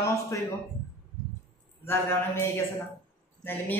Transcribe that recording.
নষ্ট হইব, যার কারণে মেয়ে গেছে না, নাহলে মেয়ে।